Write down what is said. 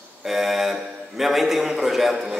Minha mãe tem um projeto, né,